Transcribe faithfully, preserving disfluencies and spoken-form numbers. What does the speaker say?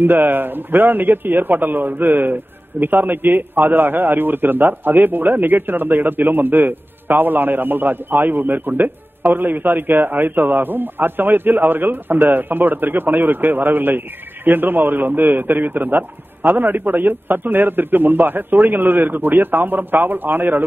இந்த விழா நிகழ்ச்சி ஏற்பாட்டாளர் வந்து விசாரணைக்கு ஆஜராக அறிவுறுத்தியிருந்தார். அதே போல நிகழ்ச்சி நடந்த இடத்திலும் வந்து காவல் ஆணையர் அமல்ராஜ் ஆய்வு மேற்கொண்டு அவர்களை விசாரிக்க அழைத்ததாகவும், அச்சமயத்தில் அவர்கள் அந்த சம்பவ இடத்திற்கு பனையூருக்கு வரவில்லை என்றும் அவர்கள் வந்து தெரிவித்திருந்தார். அதன் அடிப்படையில் சற்று நேரத்திற்கு முன்பாக சோழிங்கநல்லூரில் இருக்கக்கூடிய தாம்பரம் காவல் ஆணையர்.